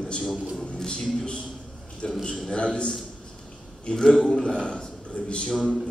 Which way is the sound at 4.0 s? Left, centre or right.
Centre.